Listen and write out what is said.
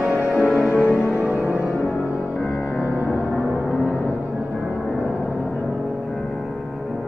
(no speech)